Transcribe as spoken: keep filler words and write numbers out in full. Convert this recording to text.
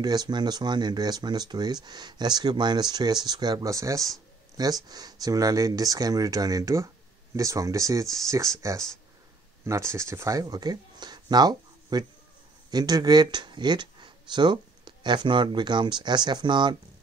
Into s minus one into s minus two is s cube minus three s square plus s. Yes. Similarly, this can be returned into this form. This is six s, not sixty-five. Okay. Now we integrate it. So f naught becomes S F naught.